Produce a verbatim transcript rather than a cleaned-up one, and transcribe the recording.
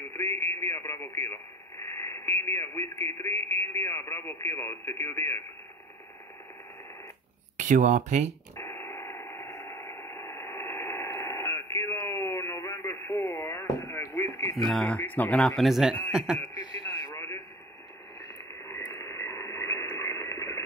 three India Bravo Kilo. India Whiskey three India Bravo Kilo, C Q D X. Q R P? Uh, Kilo November four, uh, Whiskey. Nah, it's not gonna happen, is it? fifty-nine, roger.